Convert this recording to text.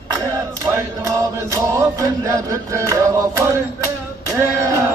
Der zweite war besoffen, der dritte, der war voll. Der